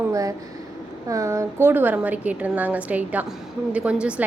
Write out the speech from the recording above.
அவங்க கோடு வர மாதிரி கேட்டிருந்தாங்க ஸ்ட்ரைட்டாக. இது கொஞ்சம்.